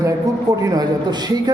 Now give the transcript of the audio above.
যায়, খুব কঠিন হয়ে যায়। তো সেইখানে।